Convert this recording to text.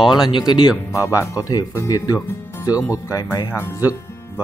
Đó là những cái điểm mà bạn có thể phân biệt được giữa một cái máy hàng dựng.